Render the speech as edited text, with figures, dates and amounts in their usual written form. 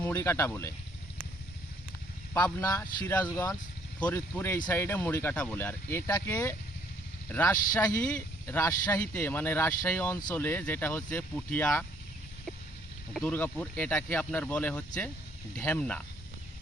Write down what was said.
মুড়ি কাটা বলে। পাবনা, সিরাজগঞ্জ, ফরিদপুর এই সাইডে মুড়ি কাটা বলে। আর এটাকে রাজশাহীতে মানে রাজশাহী অঞ্চলে যেটা হচ্ছে পুঠিয়া, দুর্গাপুর, এটাকে আপনার বলে হচ্ছে ঢেমনা।